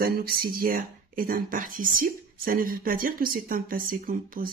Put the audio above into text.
D'un auxiliaire et d'un participe, ça ne veut pas dire que c'est un passé composé.